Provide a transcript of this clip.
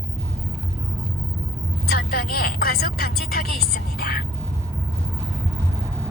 전방에 과속 방지턱이 있습니다.